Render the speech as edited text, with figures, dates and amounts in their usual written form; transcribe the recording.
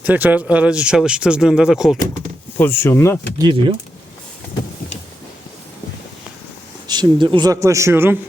Tekrar aracı çalıştırdığında da koltuk pozisyonuna giriyor. Şimdi uzaklaşıyorum.